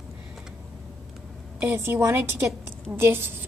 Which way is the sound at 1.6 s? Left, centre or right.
Right.